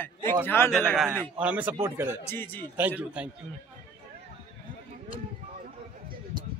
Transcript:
एक झाड़ लगाएं और हमें सपोर्ट करें। जी जी, thank you, thank you.